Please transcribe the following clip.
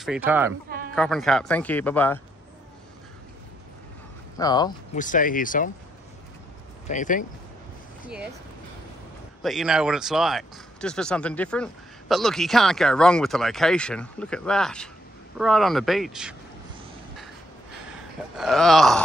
For your time. Khop Khun Krap. Thank you. Bye-bye. Oh, we'll stay here some. Don't you think? Yes. Let you know what it's like. Just for something different. But look, you can't go wrong with the location. Look at that. Right on the beach. Oh.